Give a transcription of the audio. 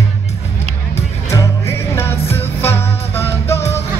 Doch ging nasse Fahrbahn, doch.